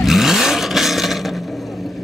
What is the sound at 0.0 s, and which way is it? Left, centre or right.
Vehicle, centre.